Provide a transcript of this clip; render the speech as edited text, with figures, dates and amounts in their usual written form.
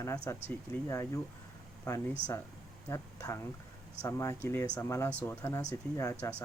Nibbānasacchikiriyāyupanissayatthaṃ, sammā kilesamalasodhanasiddhiyā ca.